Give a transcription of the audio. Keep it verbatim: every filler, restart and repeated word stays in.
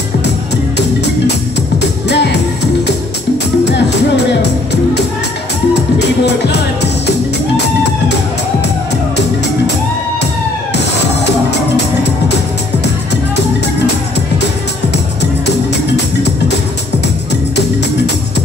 Last. Last row there. B-Boy Bloods.